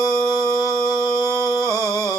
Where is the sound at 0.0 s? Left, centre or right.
Left.